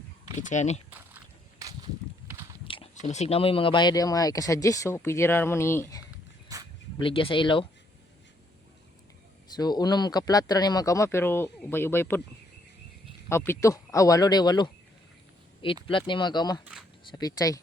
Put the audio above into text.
Pechay ni. So basig na mo yung mga bayad yung mga ikasuggest. So pwede ra mo ni baligya sa ilaw. So unom ka plat ra ni mga kauma pero ubay-ubay pod. Aw pito, aw walo day walo. 8 plat ni mga kauma sa pichay.